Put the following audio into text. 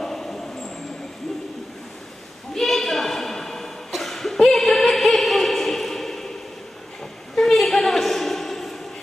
Pietro! Pietro, perché fuggi? Non mi riconosci?